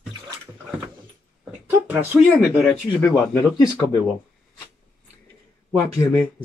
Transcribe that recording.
To prasujemy berecik, żeby ładne lotnisko było. Łapiemy.